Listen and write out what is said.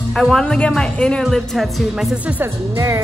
I wanted to get my inner lip tattooed. My sister says no.